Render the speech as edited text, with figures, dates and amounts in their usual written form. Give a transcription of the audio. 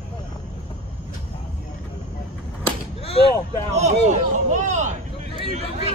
Ball down. Oh, come on!